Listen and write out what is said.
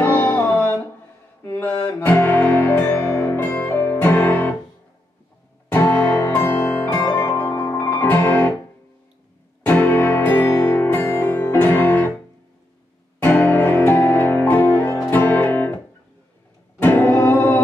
On my mind.